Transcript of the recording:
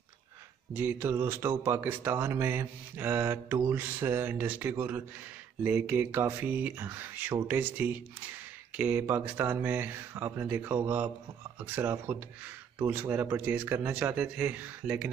जी तो दोस्तों, पाकिस्तान में टूल्स इंडस्ट्री को लेके काफ़ी शॉर्टेज थी कि पाकिस्तान में आपने देखा होगा, अक्सर आप ख़ुद टूल्स वगैरह परचेज़ करना चाहते थे, लेकिन।